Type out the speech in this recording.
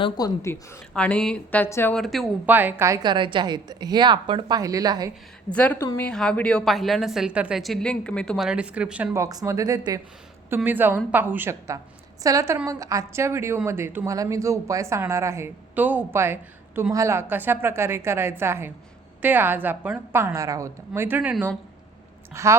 कोणती आणि त्याच्यावरती उपाय काय करायचे आहेत हे आपण पाहिलेलं आहे. जर तुम्ही हा व्हिडिओ पाहिला नसेल तर त्याची लिंक मी तुम्हाला डिस्क्रिप्शन बॉक्समध्ये देते, तुम्ही जाऊन पाहू शकता. चला तर मग आजच्या व्हिडिओमध्ये तुम्हाला मी जो उपाय सांगणार आहे तो उपाय तुम्हाला कशा प्रकारे करायचा आहे ते आज आपण पाहणार आहोत. मैत्रिणींनो, हा